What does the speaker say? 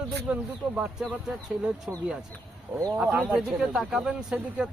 দেখবেন দুটো বাচ্চা বাচ্চা ছেলের ছবি আছে। আপনি যেদিকে তাকাবেন সেদিকে।